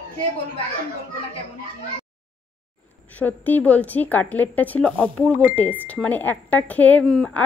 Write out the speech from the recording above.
খেয়ে বলবো, এখন বলবো না কেমন কি। সত্যিই বলছি, কাটলেটটা ছিল অপূর্ব টেস্ট, মানে একটা খেয়ে আর।